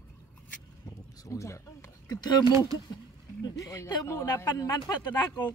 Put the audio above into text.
ស្អុយឡា គឺធ្វើមុខ ធ្វើមុខដល់ប៉ាន់បានផឹកទៅដល់កោ។